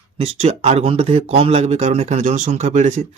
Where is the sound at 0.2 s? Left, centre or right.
Centre.